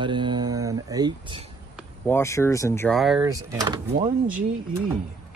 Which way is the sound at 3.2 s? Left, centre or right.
Centre.